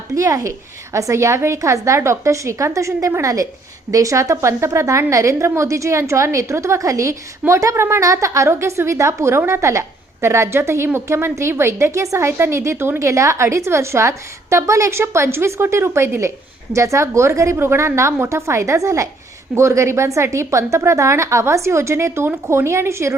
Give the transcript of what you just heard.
आपली आहे, असं यावेळी खासदार डॉक्टर श्रीकांत शिंदे म्हणाले. देशात पंतप्रधान नरेंद्र मोदीजी यांच्या नेतृत्वाखाली मोठ्या प्रमाणात आरोग्य सुविधा पुरवण्यात आल्या, तर राज्यातही मुख्यमंत्री वैद्यकीय सहायता निधीतून गेल्या 2.5 वर्षात तब्बल 125 कोटी रुपये दिले, ज्याचा गोरगरीब रुग्णांना मोठा फायदा झालाय. गोरगरिबांसाठी पंतप्रधान आवास योजनेतून खोनी आणि शिरोडी.